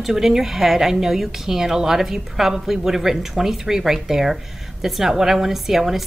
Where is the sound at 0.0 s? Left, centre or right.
Centre.